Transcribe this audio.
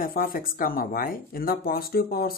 F of x comma y in the positive power.